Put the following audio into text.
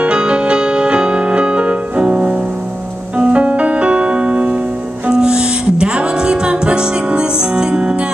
And I will keep on pushing this thing.